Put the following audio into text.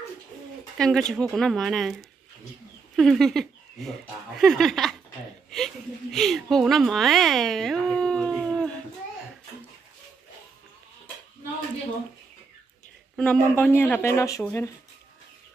Căng cái chữ của nó mà nè. Hù nó mà. Nó muốn bao nhiêu là bên nó số hết.